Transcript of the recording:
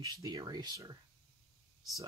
The eraser. So.